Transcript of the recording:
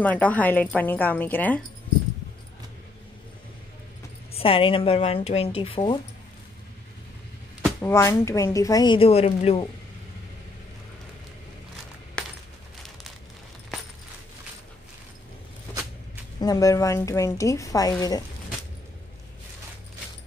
மட்டும் ஹைலைட் பண்ணி காமிக்கிறேன். Saree number 124, 125. இது ஒரு ப்ளூ. நம்பர் 125 இது.